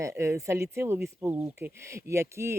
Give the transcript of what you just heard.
Саліцилові сполуки, які